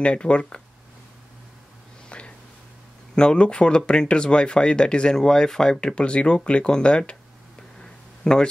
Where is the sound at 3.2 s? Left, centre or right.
Centre.